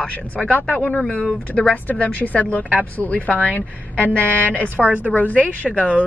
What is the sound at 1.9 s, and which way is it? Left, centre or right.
A woman's voice, left.